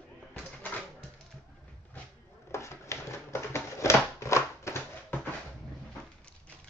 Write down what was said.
Any idea? Put it somewhere. Could be worth it. Put it in the